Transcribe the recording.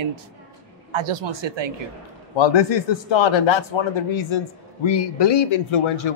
And I just want to say thank you. Well, this is the start, and that's one of the reasons we believe Influential.